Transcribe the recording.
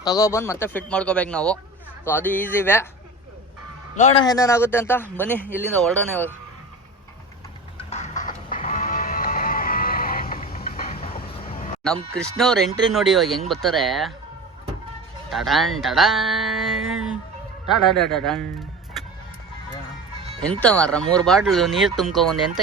ತಗೊಬಂದು ಮತ್ತೆ ಫಿಟ್ ಮಾಡ್ಕೋಬೇಕು ನಾವು. ಸೊ ಅದು ಈಸಿ ವೇ. ನೋಡೋಣ ಏನೇನಾಗುತ್ತೆ ಅಂತ. ಬನ್ನಿ, ಇಲ್ಲಿಂದ ಹೊರಡೋಣ ಇವಾಗ. ನಮ್ಮ ಕೃಷ್ಣ ಅವ್ರ ಎಂಟ್ರಿ ನೋಡಿ ಇವಾಗ ಹೆಂಗ್ ಬರ್ತಾರೆ. ಟಡನ್ ಟಡನ್ ಟಡಡಡಡನ್. ಎಂತ ಮಾರ್ರ, 3 ಬಾಟ್ಲು ನೀರು ತುಂಬ್ಕೊಂಬಂದು ಎಂತ.